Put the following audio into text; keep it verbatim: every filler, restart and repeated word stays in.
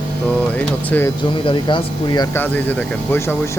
তো এই হচ্ছে জমিদারি কাজ, কুরিয়ার কাজ। এই যে দেখেন বৈশা বৈশা।